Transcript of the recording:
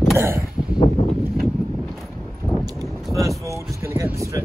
First of all, we're just going to get the strip.